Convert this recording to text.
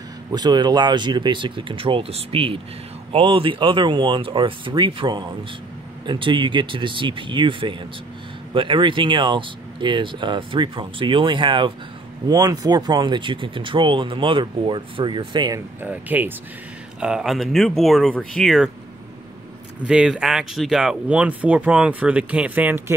So it allows you to basically control the speed. All of the other ones are three prongs until you get to the CPU fans, but everything else is three prongs. So you only have one four prong that you can control in the motherboard for your fan case. On the new board over here, they've actually got one four prong for the fan.